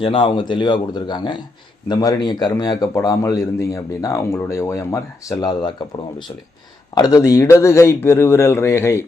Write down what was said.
ஏன்னா அவங்க தெளிவாக கொடுத்துருக்காங்க, இந்த மாதிரி நீங்கள் கருமையாக்கப்படாமல் இருந்தீங்க அப்படின்னா உங்களுடைய OMR செல்லாததாக்கப்படும் அப்படின்னு சொல்லி. அடுத்தது இடதுகை பெருவிரல் ரேகை.